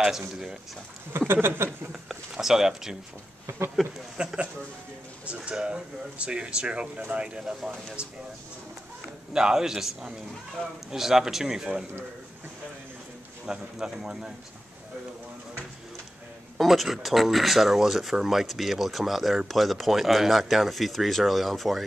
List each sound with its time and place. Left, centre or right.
1.1 s speech: right
2.3 s a man's voice: centre
3.4 s speech: right
4.2 s a man's voice: centre
9.3 s a man's voice: centre
13.5 s a man's voice: centre
16.5 s speech: centre